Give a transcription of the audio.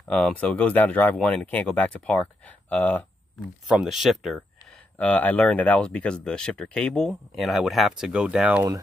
So it goes down to drive one and it can't go back to park from the shifter. I learned that that was because of the shifter cable, and I would have to go down.